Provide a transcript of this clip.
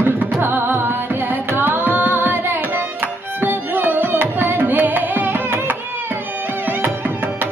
ಕಾರ್ಯಕಾರಣ ಸ್ವರೂಪನೇ.